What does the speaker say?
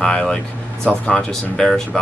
High, like self-conscious and embarrassed about.